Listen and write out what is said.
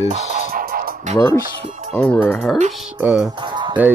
Verse unrehearsed. They.